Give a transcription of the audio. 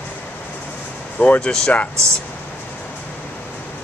Gorgeous shots.